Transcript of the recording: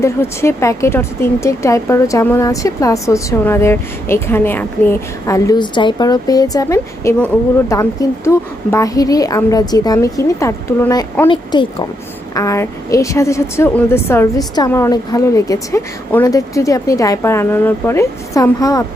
হচ্ছে প্যাকেট অর্থাৎ ইনটেক ডাইপারও যেমন আছে, প্লাস হচ্ছে ওনাদের এখানে আপনি লুজ ডাইপারও পেয়ে যাবেন এবং ওগুলোর দাম কিন্তু বাহিরে আমরা যে দামে কিনি তার তুলনায় অনেকটাই কম। আর এর সাথে সাথে ওনাদের সার্ভিসটা আমার অনেক ভালো লেগেছে। ওনাদের যদি আপনি ডাইপার আনানোর পরে সামহাও।